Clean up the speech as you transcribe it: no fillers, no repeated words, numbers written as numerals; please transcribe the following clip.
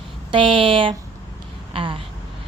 แต่